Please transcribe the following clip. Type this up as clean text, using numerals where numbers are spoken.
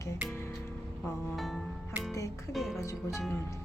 이렇게 확대 크게 해가지고 지금.